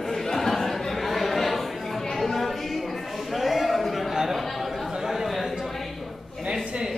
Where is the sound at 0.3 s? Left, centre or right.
Centre.